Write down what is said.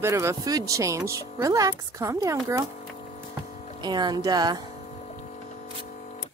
Bit of a food change. Relax, calm down, girl. And